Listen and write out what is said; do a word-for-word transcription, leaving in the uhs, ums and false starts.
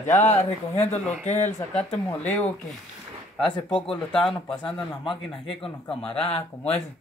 Ya recogiendo lo que es el zacate molido, que hace poco lo estábamos pasando en las máquinas aquí con los camaradas, como es.